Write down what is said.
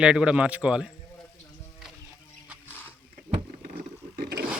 Light కూడా మార్చుకోవాలి.